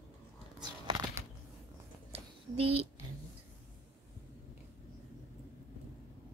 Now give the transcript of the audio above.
The end.